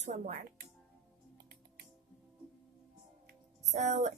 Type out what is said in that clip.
Swimwear. So